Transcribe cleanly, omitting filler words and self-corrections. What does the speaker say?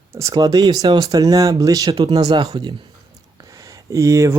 Склади і все остальне ближче тут на заході. І